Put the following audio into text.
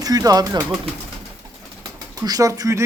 Tüyde abiler bakın. Kuşlar tüyde.